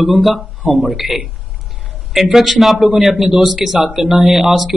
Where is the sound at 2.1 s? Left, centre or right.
Centre.